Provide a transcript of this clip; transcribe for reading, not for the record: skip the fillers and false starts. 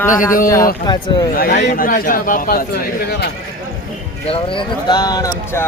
आमच्या हक्काचं. नाही कोणाच्या बापाचं. अनुदान आमच्या.